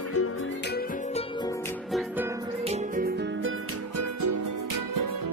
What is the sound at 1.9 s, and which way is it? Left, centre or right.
Music, centre.